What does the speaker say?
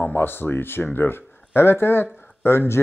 Maması içindir. Evet, önce.